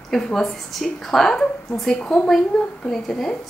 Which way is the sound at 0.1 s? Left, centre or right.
Centre.